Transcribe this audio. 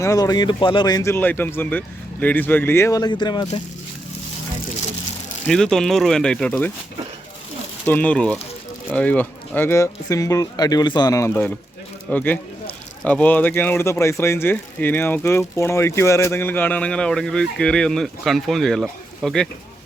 അങ്ങനെ തുടങ്ങിയിട്ട് പല റേഞ്ചിലുള്ള ഐറ്റംസ് ഉണ്ട് ലേഡീസ് ബാഗിൽ. ഏ വല കിത്തനെ മാത്തേ? ഇത് 90 രൂപേന്റെ ഐറ്റം കേട്ടത്, 90 രൂപ. അയ്യോ, അതൊക്കെ സിമ്പിൾ അടിപൊളി സാധനമാണ് എന്തായാലും. ഓക്കെ, അപ്പോൾ അതൊക്കെയാണ് ഇവിടുത്തെ പ്രൈസ് റേഞ്ച്. ഇനി നമുക്ക് പോണ വഴിക്ക് വേറെ ഏതെങ്കിലും കാണുകയാണെങ്കിൽ അവിടെയെങ്കിലും കയറി ഒന്ന് കൺഫേം ചെയ്യാം. ഓക്കെ.